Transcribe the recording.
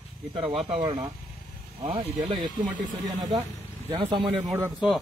ಈ ತರ ವಾತಾವರಣ ಇದೆಲ್ಲ ಎಷ್ಟು ಮಟ್ಟಿಗೆ ಸರಿ ಅನ್ನೋದ ಜನಸಾಮಾನ್ಯರು ನೋಡ್ಬೇಕು. ಸೊ.